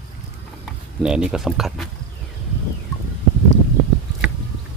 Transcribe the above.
แหนนี่ก็สำคัญนะ